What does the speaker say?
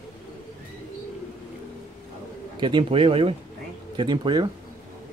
¿Qué tiempo lleva, Joey? ¿Eh? ¿Qué tiempo lleva?